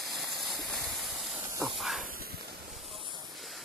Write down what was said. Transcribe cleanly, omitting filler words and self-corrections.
Опа.